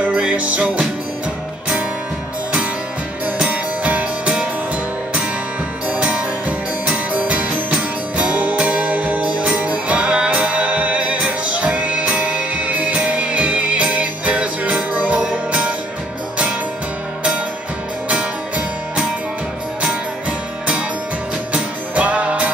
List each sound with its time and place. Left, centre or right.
0.0 s music: right
3.4 s music: right
5.9 s music: right
7.1 s music: right
19.8 s music: right